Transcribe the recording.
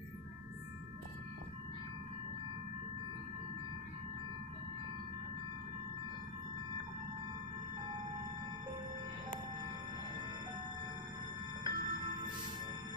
(no speech)